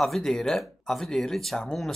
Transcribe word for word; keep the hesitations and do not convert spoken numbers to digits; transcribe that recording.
A vedere, a vedere diciamo, una.